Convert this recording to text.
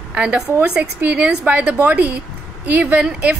And a force experienced by the body, even if